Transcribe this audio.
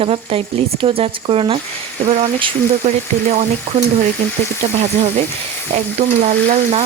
কাবাব, তাই প্লিজ কেউ জাজ করো না। এবার অনেক সুন্দর করে তেলে অনেকক্ষণ ধরে কিন্তু এটা ভাজা হবে, একদম লাল লাল না।